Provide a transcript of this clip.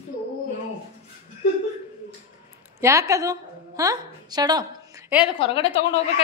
ಯಾಕದು? ಹಾಂ ಶಡೋ, ಏ ಅದಕ್ಕೆ ಹೊರಗಡೆ ತೊಗೊಂಡು ಹೋಗ್ಬೇಕು.